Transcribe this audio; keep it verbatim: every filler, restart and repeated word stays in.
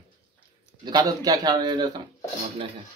दिखा दो क्या क्या ले रहे तुम अपने से।